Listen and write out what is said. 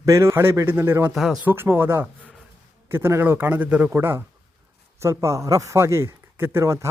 ಬೇಲೂರು ಹಳೆಬೀಡಿನಲ್ಲಿರುವಂತಹ ಸೂಕ್ಷ್ಮವಾದ ಕೆತ್ತನೆಗಳು ಕಾಣದಿದ್ದರೂ ಕೂಡ ಸ್ವಲ್ಪ ರಫ್ ಆಗಿ ಕೆತ್ತಿರುವಂತಹ.